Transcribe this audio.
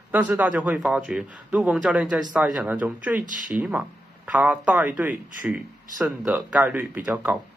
但是大家会发觉，陆峰教练在赛场当中，最起码他带队取胜的概率比较高。